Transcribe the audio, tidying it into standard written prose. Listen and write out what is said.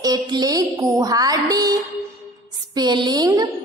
એટલે કુહાડી. સ્પેલિંગ.